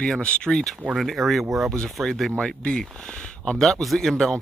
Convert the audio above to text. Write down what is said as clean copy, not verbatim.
Be on a street or in an area where I was afraid they might be. That was the imbalance.